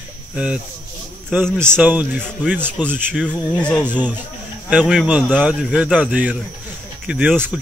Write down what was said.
Transmissão de fluidos positivos uns aos outros. É uma irmandade verdadeira. Que Deus